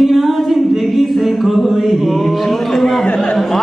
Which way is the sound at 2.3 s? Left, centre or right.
Centre.